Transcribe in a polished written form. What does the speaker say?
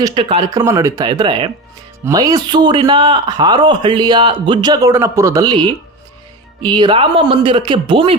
ಪ್ರತಿಷ್ಠೆ ಕಾರ್ಯಕ್ರಮ ನಡೀತಾ ಇದ್ರೆ, ಮೈಸೂರಿನ ಹಾರೋಹಳ್ಳಿಯ ಗುಜ್ಜಗೌಡನಪುರದಲ್ಲಿ ಈ ರಾಮ ಮಂದಿರಕ್ಕೆ ಭೂಮಿ